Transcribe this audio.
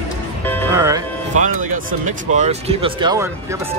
All right, finally got some mix bars. Keep us going. Give us a